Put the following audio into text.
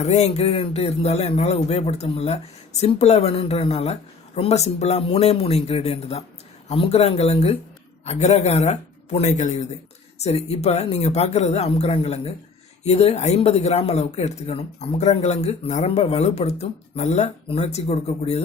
நிறைய இன்க்ரீடியன்ட் இருந்தாலும் என்னால் உபயோகப்படுத்த முடியல. சிம்பிளாக வேணுன்றதுனால ரொம்ப சிம்பிளாக மூணே மூணு இன்க்ரீடியன்ட் தான். அமுக்குராங்கிழங்கு, அக்ரகாரா, பூனை கழிவுது. சரி, இப்போ நீங்கள் பார்க்குறது அமுக்குராங்கிழங்கு. இது 50 கிராம் அளவுக்கு எடுத்துக்கணும். அமுக்குராங்கிழங்கு நரம்பை வலுப்படுத்தும், நல்ல உணர்ச்சி கொடுக்கக்கூடியது.